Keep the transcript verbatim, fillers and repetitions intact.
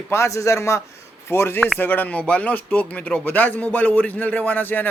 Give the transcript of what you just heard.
પાંચ હજારમાં ફોરજી સગડન મોબાઈલનો સ્ટોક મિત્રો. બધા જ મોબાઈલ ઓરિજિનલ રહેવાના છે અને.